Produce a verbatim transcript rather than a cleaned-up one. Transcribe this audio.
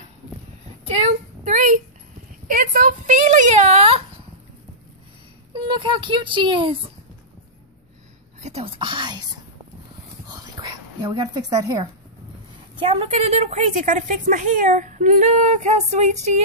Two, three. It's Ophelia! Look how cute she is. Look at those eyes. Holy crap. Yeah, we gotta fix that hair. Yeah, I'm looking a little crazy. I gotta fix my hair. Look how sweet she